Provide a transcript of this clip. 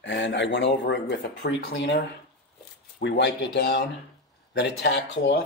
And I went over it with a pre-cleaner. We wiped it down, then a tack cloth.